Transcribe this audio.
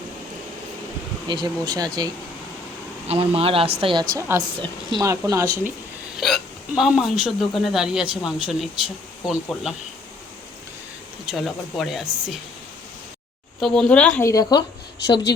এসে বসে আছে। এই আমার মা রাস্তায় আছে, আসছে, মা এখনও আসেনি। মা মাংসের দোকানে দাঁড়িয়ে আছে, মাংস নিচ্ছে, ফোন করলাম। তো চলো আবার পরে আসছি। তো বন্ধুরা এই দেখো সবজি।